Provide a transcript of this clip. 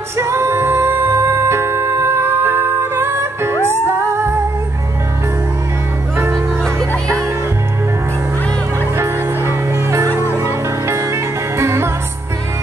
Must be.